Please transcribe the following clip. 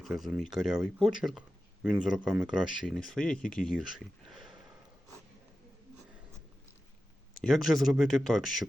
За мій карявий почерк, він з роками кращий не стає, тільки гірший. Як же зробити так, що